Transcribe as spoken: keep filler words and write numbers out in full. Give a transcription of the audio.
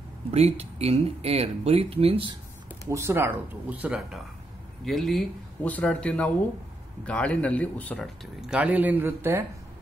Breathe in air. Breathe means ಉಸಿರಾಡೋದು, ಉಸಿರಾಟ. ಎಲ್ಲಿ ಉಸಿರಾಡ್ತೀವಿ ನಾವು? ಗಾಳಿನಲ್ಲಿ ಉಸಿರಾಡ್ತೀವಿ. ಗಾಳಿಯಲ್ಲಿ ಏನಿರುತ್ತೆ?